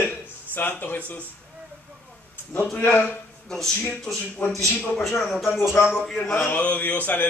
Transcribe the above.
Santo Jesús. No tuviera 255 personas, no están gozando aquí, hermano. Alabado Dios, aleluya.